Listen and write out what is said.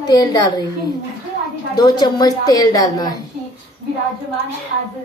तेल डाल रही हूँ, 2 चम्मच तेल डालना है। विराजमान आज.